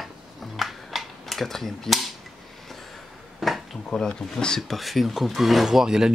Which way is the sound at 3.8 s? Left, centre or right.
Left.